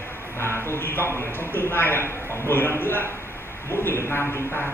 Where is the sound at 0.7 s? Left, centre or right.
Left.